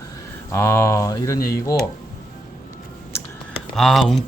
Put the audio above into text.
아, 이런 얘기고. 아,